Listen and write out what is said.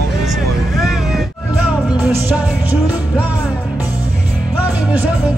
Love, give me shine to the blind. Give me something.